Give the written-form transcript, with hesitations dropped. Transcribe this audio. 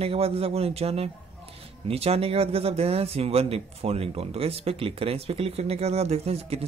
के बाद आपको नीचे आना है। नीचे आने के बाद आप देखते हैं SIM 1 phone ringtone, तो इस पर क्लिक करें। इस पर क्लिक करने के बाद आप देखते हैं कितनी।